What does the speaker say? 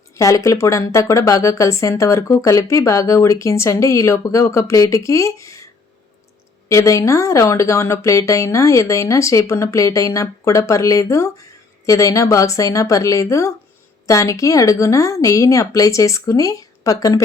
యాలకుల పొడి అంతా కూడా బాగా కలిసేంత వరకు కలిపి బాగా ఉడికించండి. ఈ లోపుగా ఒక ప్లేట్కి ఏదైనా రౌండ్గా ఉన్న ప్లేట్ అయినా, ఏదైనా షేప్ ఉన్న ప్లేట్ అయినా కూడా పర్లేదు, ఏదైనా బాక్స్ అయినా పర్లేదు. దానికి అడుగున నెయ్యిని అప్లై చేసుకుని పక్కన.